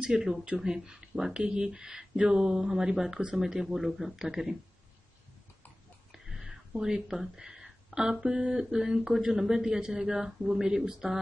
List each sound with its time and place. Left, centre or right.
0.0 s speech: right
1.4 s speech: right
3.2 s speech: right
3.4 s speech: centre
6.1 s speech: centre